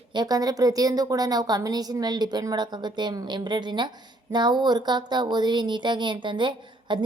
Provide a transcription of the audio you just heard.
ಯಾಕಂದರೆ ಪ್ರತಿಯೊಂದು ಕೂಡ ನಾವು ಕಾಂಬಿನೇಷನ್ ಮೇಲೆ ಡಿಪೆಂಡ್ ಮಾಡೋಕ್ಕಾಗುತ್ತೆ. ಎಂಬ್ರಾಯ್ಡ್ರಿನ ನಾವು ವರ್ಕ್ ಹಾಕ್ತಾ ಹೋದ್ವಿ ನೀಟಾಗಿ ಅಂತಂದರೆ ಅದು.